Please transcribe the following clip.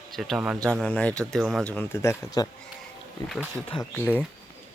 সেটা আমার জানা না। এটাতেও মাঝে মধ্যে দেখা যায়। এই পাশে থাকলে।